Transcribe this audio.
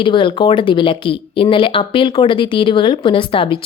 തീരുവകൾ കോടതി വിലക്കി. ഇന്നലെ അപ്പീൽ കോടതി തീരുവകൾ പുനഃസ്ഥാപിച്ചു.